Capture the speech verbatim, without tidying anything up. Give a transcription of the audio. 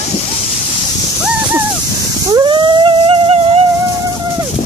(no speech)